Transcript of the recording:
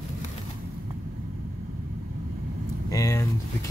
And the